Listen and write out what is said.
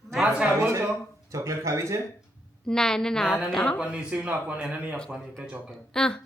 માછા બોલ તો. ચોકલેટ ખાવી છે? ના, એને ના આપતા એને નહીં હો. આપવાની, શિવ ના આપવાની, એને નહીં આપવાની કે ચોકલેટ. હા.